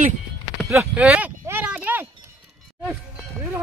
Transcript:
ए राजे।